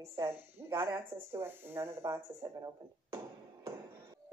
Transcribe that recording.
He said he got access to it, none of the boxes had been opened.